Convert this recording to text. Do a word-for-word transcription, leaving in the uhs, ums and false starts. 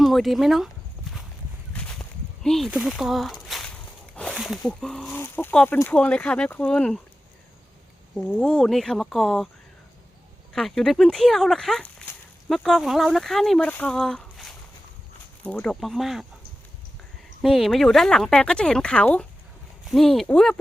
โมยดีไหมเนาะ นี่ดูมะกอ โอ้โห มะกอเป็นพวงเลยค่ะแม่คุณ โอ้นี่ค่ะมะกอ ค่ะ อยู่ในพื้นที่เราเหรอคะ มะกอของเรานะคะนี่มะละกอ โอ้ดกมากๆ นี่มาอยู่ด้านหลังแปลงก็จะเห็นเขา นี่อุ้ย.